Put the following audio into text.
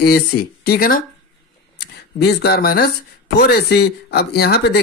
AC, ठीक है ना, b square minus 4ac। अब यहाँ पे।